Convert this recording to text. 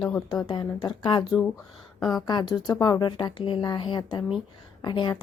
होतं. त्यानंतर काजूचं पावडर टाकलेलं आहे आता मी. आणि आता.